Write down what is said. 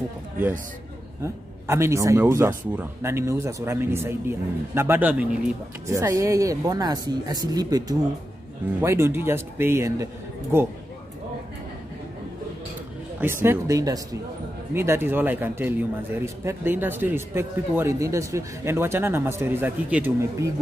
Mfuko. Huh? Amenisaidia. Umeuza sura. Na nimeuza sura, amenisaidia na bado amenilipa. Sasa yeye mbona asilipe tu? Why don't you just pay and go? Respect I see you. The industry. Me, that is all I can tell you, manze. Respect the industry, respect people who are in the industry, and wachana na mastori za kiki eti umepigwa.